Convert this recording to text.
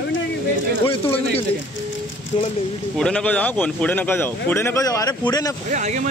ओए, थोड़ा वीडियो ले, थोड़ा ले वीडियो. पुढे नको जाऊ कोण, पुढे नको जाऊ, पुढे नको जाऊ. अरे पुढे नको.